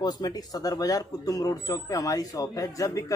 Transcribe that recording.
Cosmetic, सदर बाजार, कुतुम road चौक पे हमारी शॉप है। जब भी।